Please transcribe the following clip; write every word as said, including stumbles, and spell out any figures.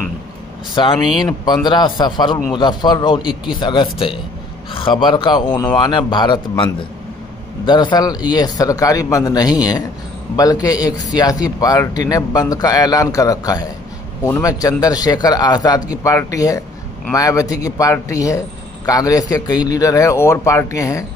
सामीन, पंद्रह सफ़र मुजफ्फर और इक्कीस अगस्त ख़बर का उन्वान है भारत बंद। दरअसल ये सरकारी बंद नहीं है, बल्कि एक सियासी पार्टी ने बंद का ऐलान कर रखा है। उनमें चंद्रशेखर आज़ाद की पार्टी है, मायावती की पार्टी है, कांग्रेस के कई लीडर हैं और पार्टियां हैं।